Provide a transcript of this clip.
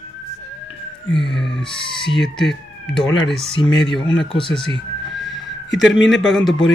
7 dólares y medio, una cosa así. Y terminé pagando por